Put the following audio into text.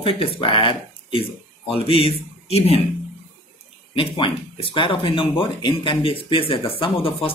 Perfect square is always even. Next point, square of a number n can be expressed as the sum of the first